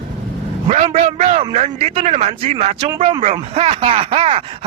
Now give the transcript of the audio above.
Brom, brom, brom! Nandito na naman si Machong Brom Brom. Ha ha ha!